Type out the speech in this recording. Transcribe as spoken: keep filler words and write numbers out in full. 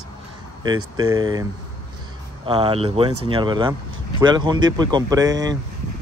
Este, uh, les voy a enseñar, ¿verdad? Fui al Home Depot y compré.